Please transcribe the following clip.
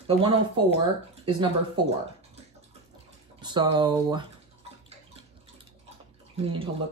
The 104 is number 4. So we need to look